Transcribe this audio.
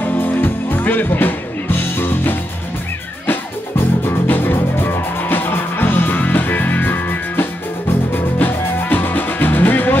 Beautiful. We want